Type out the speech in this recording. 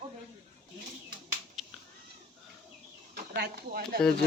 এই যে।